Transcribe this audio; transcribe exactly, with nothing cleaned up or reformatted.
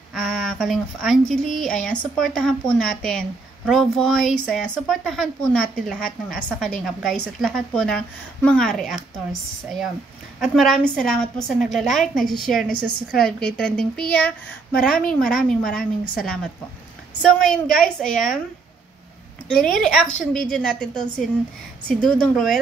Uh, Kalingap Angeli, ayan, suportahan po natin. Raw Voice, ayan, suportahan po natin lahat ng nasa Kalingap guys at lahat po ng mga reactors. Ayan. At maraming salamat po sa nagla-like, nag-share, nag-subscribe kay Trending Pia. Maraming maraming maraming salamat po. So ngayon guys, ayan, i-reaction video natin to si, si Dudong Roel.